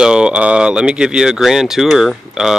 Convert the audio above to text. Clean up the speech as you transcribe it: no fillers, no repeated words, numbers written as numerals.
So let me give you a grand tour.